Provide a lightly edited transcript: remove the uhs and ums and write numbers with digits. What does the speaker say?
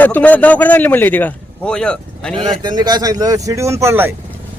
तुम्हाला दवाखान्यात आणले म्हणले ते का? होय, आणि त्यांनी काय सांगितलं, शिडीहून पडलाय.